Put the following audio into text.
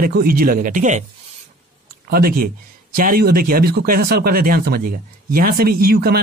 को इजी लगेगा, ठीक है। और देखिए 4u, देखिए अब इसको कैसे सॉल्व करते हैं ध्यान समझिएगा। यहाँ से भी u का मान।